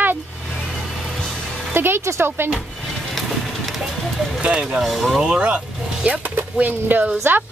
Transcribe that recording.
The gate just opened. Okay, we got to roll her up. Yep, windows up.